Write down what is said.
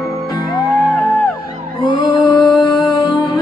Oh.